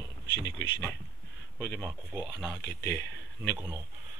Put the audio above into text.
しにくいしね。これでまあここ穴開けて、猫の。